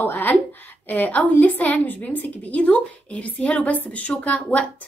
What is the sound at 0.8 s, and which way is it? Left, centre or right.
A woman's voice, left.